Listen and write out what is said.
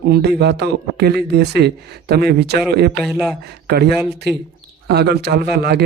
ઊંડી વાતો ઉકેલી દેશે. તમે વિચારો એ પહેલાં ઘડિયાળથી આગળ ચાલવા લાગે.